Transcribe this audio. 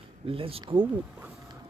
Let's go.